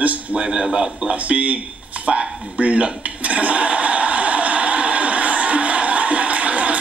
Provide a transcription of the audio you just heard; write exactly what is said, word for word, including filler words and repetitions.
Just waving it about the place. A big, fat blunt.